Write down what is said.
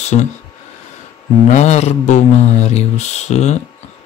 Narbomarius.